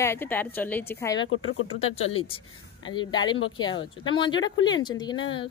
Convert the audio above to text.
ଅଛି, ତାର ଚଲେଇଛି ଖାଇବା, କୁଟୁରୁ କୁଟୁରୁ ତାର ଚଲେଇଛି। ଆଜି ଡାଳିମ୍ବ ଖିଆ ହଉଛି। ତା ମଞ୍ଜି ଗୁଡ଼ା ଖୋଲି ଆଣିଛନ୍ତି କି ନା?